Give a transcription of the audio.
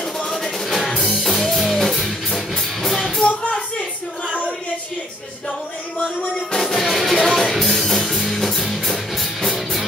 1, 8, 9. 4, 5, 6, come on and get your kicks, 'cause you don't need money when you face that.